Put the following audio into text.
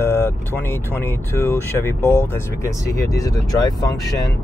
2022 Chevy Bolt. As we can see here, these are the drive function.